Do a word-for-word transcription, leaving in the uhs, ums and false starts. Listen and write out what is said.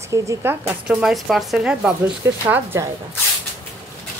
के जी का customise parcel है, बबल्स के साथ जाएगा।